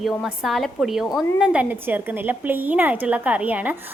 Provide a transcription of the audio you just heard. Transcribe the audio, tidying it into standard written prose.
മസാലപ്പൊടിയോ ഒന്നും തന്നെ ചേർക്കുന്നില്ല. പ്ലെയിൻ ആയിട്ടുള്ള കറിയാണ്.